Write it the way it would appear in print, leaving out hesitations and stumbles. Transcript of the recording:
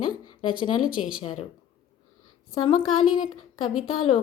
రచనలు చేశారు. సమకాలీన కవితాలో.